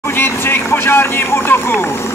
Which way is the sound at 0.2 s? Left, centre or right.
Left.